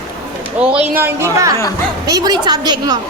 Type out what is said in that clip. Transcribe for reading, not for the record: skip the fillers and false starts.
Okay na, hindi pa. Favorite subject mo?